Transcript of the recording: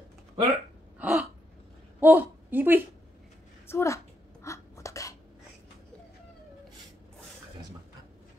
어, EV. 소라. 아, 어떡해. 가져가지 마.